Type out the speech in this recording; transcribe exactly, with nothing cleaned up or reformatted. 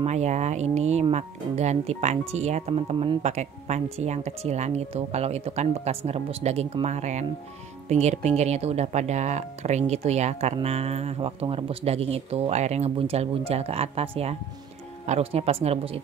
Ya, ini mak ganti panci ya teman-teman, pakai panci yang kecilan gitu. Kalau itu kan bekas ngerebus daging kemarin, pinggir-pinggirnya tuh udah pada kering gitu ya, karena waktu ngerebus daging itu airnya ngebuncal-buncal ke atas ya. Harusnya pas ngerebus itu.